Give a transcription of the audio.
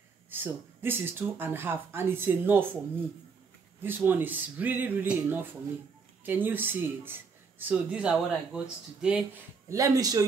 So this is 2.5 and it's enough for me. This one is really, really enough for me. Can you see it? So these are what I got today. Let me show you.